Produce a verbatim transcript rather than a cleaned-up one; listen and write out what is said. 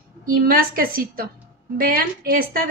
Y más quesito. Vean esta.